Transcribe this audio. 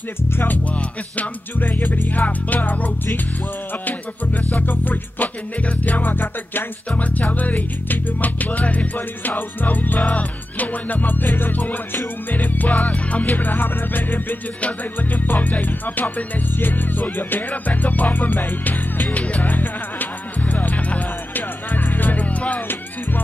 Sniff coke, and some do the hippity hop, but I roll deep. A creeper from the sucker free, fucking niggas down. I got the gangsta mentality deep in my blood, and for these hoes no love. Blowing up my paper for a 2-minute fuck. I'm here to hop in the bank and bitches cause they looking for day. I'm popping that shit, so you better back up off of me. Yeah. 1994.